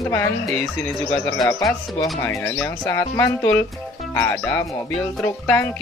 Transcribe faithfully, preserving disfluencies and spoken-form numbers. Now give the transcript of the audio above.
Teman, di sini juga terdapat sebuah mainan yang sangat mantul. Ada mobil truk tangki.